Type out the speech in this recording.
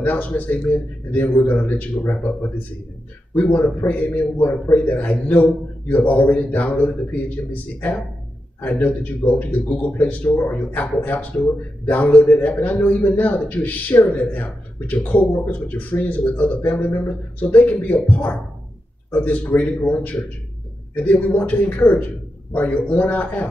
Announcements, amen, and then we're going to let you go wrap up for this evening. We want to pray, amen. We want to pray that I know you have already downloaded the PHMBC app. I know that you go to your Google Play Store or your Apple App Store, download that app, and I know even now that you're sharing that app with your coworkers, with your friends, and with other family members so they can be a part of this great and growing church. And then we want to encourage you while you're on our app.